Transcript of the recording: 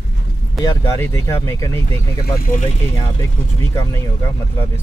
यार गाड़ी देखा, मैकेनिक देखने के बाद बोल रहे कि यहाँ पे कुछ भी काम नहीं होगा, मतलब।